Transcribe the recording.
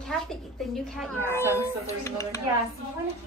Cat, the new cat you Sense that there's another cat. Yeah, so you want to keep.